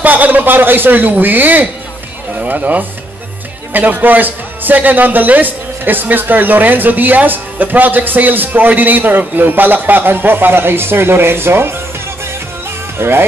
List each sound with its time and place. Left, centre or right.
0.0 s a man's voice: right
13.0 s speech: right